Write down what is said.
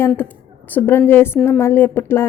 ఎంత శుభ్రం చేసినా మళ్ళీ ఎప్పట్లా.